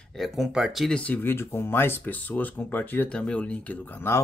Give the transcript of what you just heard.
Compartilhe esse vídeo com mais pessoas, compartilha também o link do canal.